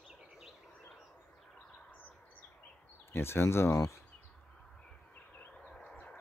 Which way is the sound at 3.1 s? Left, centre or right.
Left.